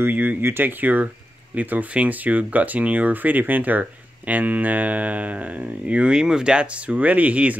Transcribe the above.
You take your little things you got in your 3D printer and you remove that really easily.